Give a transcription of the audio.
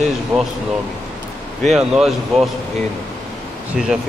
Seja o vosso nome. Venha a nós o vosso reino. Seja